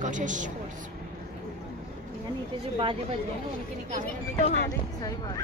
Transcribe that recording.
Scottish horse. यहाँ नीचे जो बाजे बजे हैं ना, उनके निकाले। तो हाँ। सही बात।